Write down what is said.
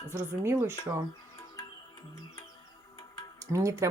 Зрозуміло, що мені треба.